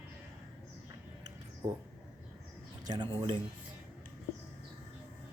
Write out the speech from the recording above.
Ito po. Mutya ng uling.